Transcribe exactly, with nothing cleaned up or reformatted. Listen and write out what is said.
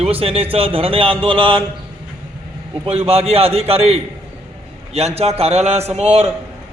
शिवसेनेचं धरणे आंदोलन उपविभागीय अधिकारी यांच्या कार्यालयासमोर.